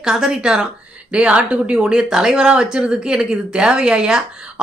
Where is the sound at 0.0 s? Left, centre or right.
Centre; by 1.8 s right.